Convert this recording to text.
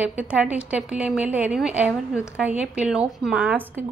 Third step के लिए मैं ले रही हूँ एवरयूथ का ये पिल ऑफ मास्क।